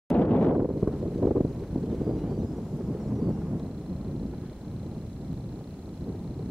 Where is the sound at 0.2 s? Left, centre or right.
Left.